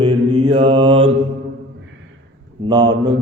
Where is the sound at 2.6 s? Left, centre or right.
Centre.